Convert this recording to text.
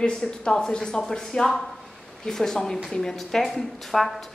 Vez de ser total seja só parcial, que foi só um impedimento técnico, de facto.